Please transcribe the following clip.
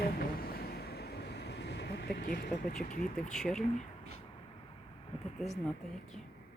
От такі, хто хоче квіти в червні. Будете знати, які.